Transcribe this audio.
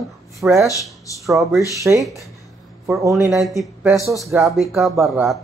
Fresh strawberry shake for only 90 pesos. Grabe ka barato.